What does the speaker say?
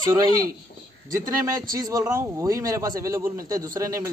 सुरही, जितने मैं चीज़ बोल रहा हूँ वही मेरे पास अवेलेबल मिलते हैं, दूसरे नहीं मिलते।